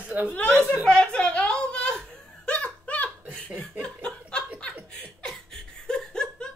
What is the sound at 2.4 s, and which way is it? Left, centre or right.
Laughter, left.